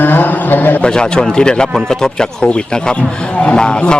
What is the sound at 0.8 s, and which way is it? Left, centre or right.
A man's voice, centre.